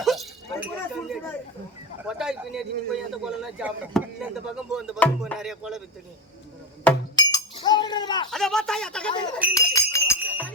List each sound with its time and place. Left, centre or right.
0.0 s a sound: centre
2.0 s a man's voice: centre
6.8 s clink: centre
8.3 s speech: centre